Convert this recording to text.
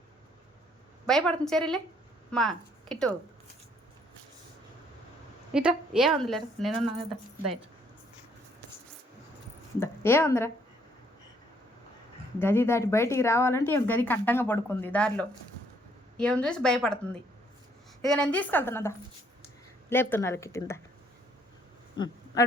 భయపడుతుంది. చేరిలే మా కిట్టు ఇట ఏముంది లేరా, నేనున్నా కదా. దా ఇటు. దా, ఏముందిరా? గది దాటి బయటికి రావాలంటే ఏం గదికి అడ్డంగా పడుకుంది దారిలో. ఏం చూసి భయపడుతుంది. ఇక నేను తీసుకెళ్తున్నా దా. లేపుతున్నారు కిట్టిందా.